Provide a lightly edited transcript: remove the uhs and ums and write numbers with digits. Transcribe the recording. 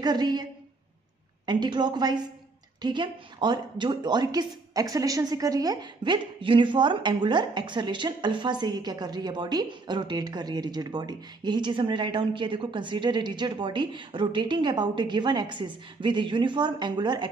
कर रही है एंटी क्लॉकवाइज, ठीक है। और किस एक्सेलरेशन से कर रही है, with uniform angular acceleration alpha से ये क्या कर रही है, बॉडी रोटेट कर रही है, रिजिड बॉडी। यही चीज हमने राइट डाउन किया। देखो, consider a rigid body rotating about a given axis with uniform angular।